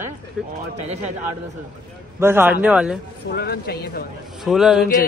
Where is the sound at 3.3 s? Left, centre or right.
Left.